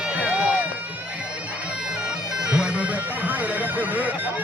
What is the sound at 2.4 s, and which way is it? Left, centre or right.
Bagpipes, right.